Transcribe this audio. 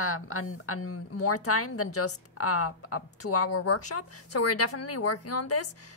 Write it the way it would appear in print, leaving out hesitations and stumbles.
and more time than just a 2-hour workshop. So we're definitely working on this.